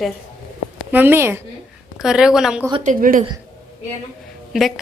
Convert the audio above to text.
Mummy, ಕರ್ರೆಗೂ ನಮಗೂ ಹೊತ್ತೈತ್ ಬಿಡು. ಏನು? ಬೆಕ್ಕ.